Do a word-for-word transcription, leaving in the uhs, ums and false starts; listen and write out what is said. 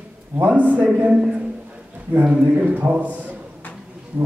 One second you have negative thoughts. You